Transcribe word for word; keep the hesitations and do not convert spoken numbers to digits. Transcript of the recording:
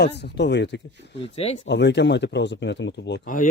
Хто ви є такі? Поліцейський? А ви яке маєте право зупиняти мотоблок? А.